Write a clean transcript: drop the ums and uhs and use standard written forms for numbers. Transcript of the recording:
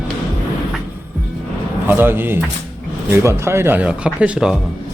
바닥이 일반 타일이 아니라 카펫이라.